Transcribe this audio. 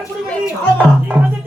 ஆமா. நீ வந்துட்டு.